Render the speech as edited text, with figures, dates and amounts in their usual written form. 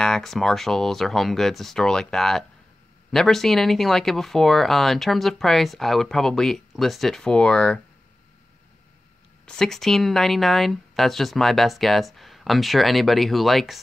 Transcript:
Max, Marshalls, or HomeGoods, a store like that. Never seen anything like it before. In terms of price, I would probably list it for $16.99. That's just my best guess. I'm sure anybody who likes